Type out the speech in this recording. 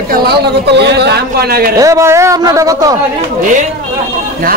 এ ভাই, আপনারটা কত?